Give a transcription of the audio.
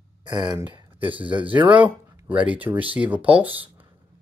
And this is at 0, ready to receive a pulse.